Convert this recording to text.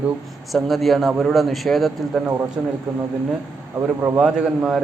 സംഗതിയാണ് അവരുടെ നിഷേധത്തിൽ തന്നെ ഉറച്ചു നിൽക്കുന്നതിന് അവർ പ്രവാചകന്മാരെ.